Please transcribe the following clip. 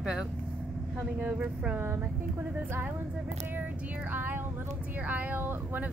Boat coming over from, I think, one of those islands over there, Deer Isle, Little Deer Isle, one of